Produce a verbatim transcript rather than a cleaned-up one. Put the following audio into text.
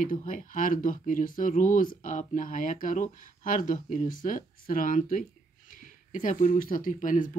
دۄہے ہر دۄہ کٔرِو سا، روز آپ نہایا کرو، ہر دۄہ کٔرِو سا سرٛان تُہۍ۔ یِتھَے پٲٹھۍ وٕچھتو تُہۍ پنٛنِس۔